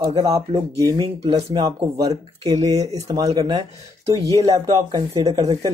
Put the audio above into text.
अगर आप लोग गेमिंग प्लस में आपको वर्क के लिए इस्तेमाल करना है तो ये लैपटॉप आप कंसीडर कर सकते हैं।